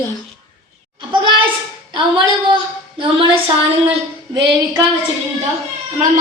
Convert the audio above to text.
അപ്പൊ ഗായ്സ്, നമ്മളിപ്പോ നമ്മളെ സാധനങ്ങൾ വേവിക്കാൻ വെച്ചിട്ടുണ്ടോ. നമ്മളെ.